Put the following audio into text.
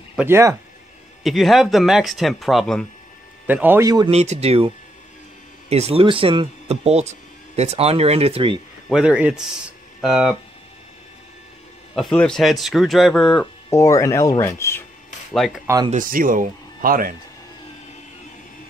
But yeah, if you have the max temp problem, then all you would need to do is loosen the bolt that's on your Ender 3, whether it's a Phillips head screwdriver or an L wrench, like on the Zilo hot end.